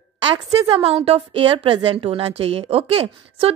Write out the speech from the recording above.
Excess amount of air present होना चाहिए। Okay, so.